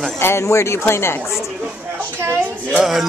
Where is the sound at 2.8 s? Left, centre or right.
Centre.